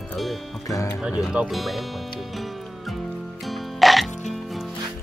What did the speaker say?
Thử đi. Ok. Nó vừa có vị béo mà chưa.